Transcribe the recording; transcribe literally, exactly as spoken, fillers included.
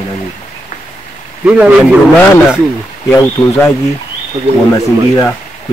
Bila Na ndio maana ya utunzaji wa mazingira.